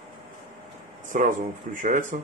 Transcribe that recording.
Сразу он включается.